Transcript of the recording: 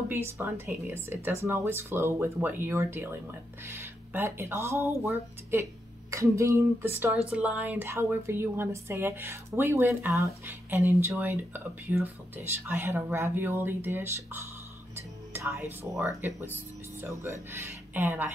Be spontaneous. It doesn't always flow with what you're dealing with, but it all worked. It convened, the stars aligned, however you want to say it. We went out and enjoyed a beautiful dish. I had a ravioli dish, oh, to die for. It was so good. And I